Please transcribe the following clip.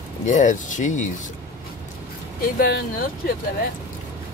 Yeah, it's cheese. It's better than those chips, I bet.